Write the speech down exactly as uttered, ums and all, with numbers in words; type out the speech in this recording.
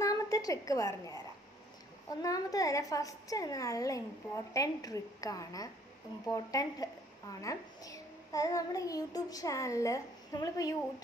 ഒന്നാമത്തെ ട്രിക്ക് പറഞ്ഞുതരാം. ഒന്നാമത്തെ തന്നെ ഫസ്റ്റ് തന്നെ നല്ല ഇമ്പോർട്ടൻറ്റ് ട്രിക്കാണ്, ഇമ്പോർട്ടൻറ്റ് ആണ്. അതായത് നമ്മുടെ യൂട്യൂബ് ചാനൽ, നമ്മളിപ്പോൾ യൂട്യൂബ്.